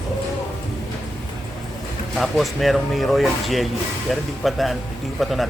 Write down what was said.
Tapos merong may royal jelly. Pero hindi ko pa ito.